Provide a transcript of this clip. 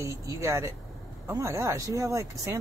You got it. Oh my gosh, you have like sandals.